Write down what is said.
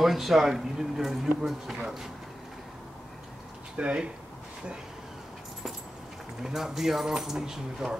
Go inside. You didn't do any. You go into the bathroom. Stay. Stay. You may not be out off leash in the dark.